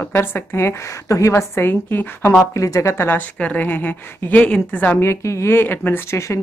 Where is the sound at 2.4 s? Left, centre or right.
Left.